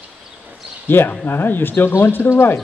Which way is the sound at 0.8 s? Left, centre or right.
Left.